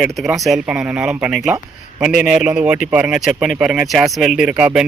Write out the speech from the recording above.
எடுத்துக்கிறோம். சேல் பண்ணணுன்னாலும் பண்ணிக்கலாம். வண்டியை நேரில் வந்து ஓட்டி பாருங்கள், செக் பண்ணி பாருங்கள். சேஸ் வெல்டு இருக்கா, பெண்ட்.